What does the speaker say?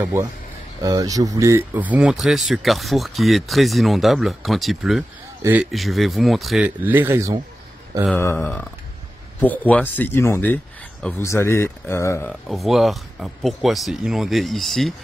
Bois. Je voulais vous montrer ce carrefour qui est très inondable quand il pleut et je vais vous montrer les raisons pourquoi c'est inondé. Vous allez voir pourquoi c'est inondé ici.